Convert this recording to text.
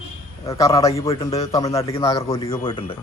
കർണാടകയ്ക്ക് പോയിട്ടുണ്ട്, തമിഴ്നാട്ടിലേക്ക് നാഗർകോവിലേക്ക് പോയിട്ടുണ്ട്.